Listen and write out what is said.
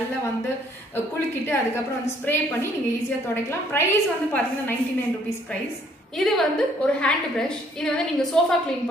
நல்லா வந்து குலுக்கிட்டு அதுக்கப்புறம் வந்து ஸ்ப்ரே பண்ணி நீங்கள் ஈஸியாக துடைக்கலாம். ப்ரைஸ் வந்து பார்த்தீங்கன்னா 99 ருபீஸ் ப்ரைஸ். இது வந்து ஒரு ஹேண்ட் ப்ரஷ். இது வந்து நீங்கள் சோஃபா க்ளீன்.